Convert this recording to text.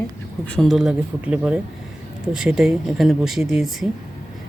খুব সুন্দর লাগে ফুটলে পরে। তো সেটাই এখানে বসিয়ে দিয়েছি।